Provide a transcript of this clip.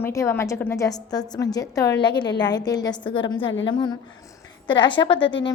ठेवा, माझ्याकडनं जास्तच म्हणजे तळल्या गेलेल्या आहे, तेल जास्त गरम झालेलं म्हणून. तर अशा पद्धतीने.